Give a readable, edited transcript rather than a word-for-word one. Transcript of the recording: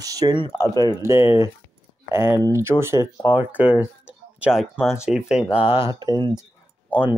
Soon about the Joseph Parker Jack Massey fight that happened on.